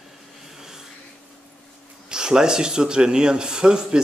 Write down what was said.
Fleißig zu trainieren, 5 bis